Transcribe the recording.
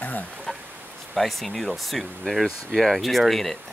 Spicy noodle soup. And there's, yeah, he already ate it.